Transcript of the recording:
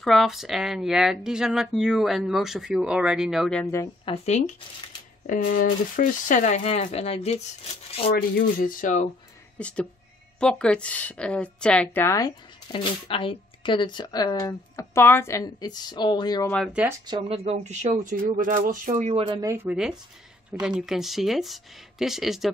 Crafts, and yeah, these are not new and most of you already know them then, I think. The first set I have, and I did already use it, so it's the pocket tag die, and I cut it apart and it's all here on my desk, so I'm not going to show it to you, but I will show you what I made with it, so then you can see it. This is the